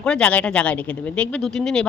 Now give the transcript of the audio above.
করে জায়গাটা জায়গায় রেখে দেবে। দেখবে 2-3 দিন।